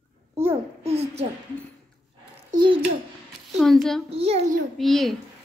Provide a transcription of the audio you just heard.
कौन सा? ये।